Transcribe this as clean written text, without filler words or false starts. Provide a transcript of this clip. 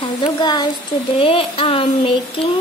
Hello guys, today I'm making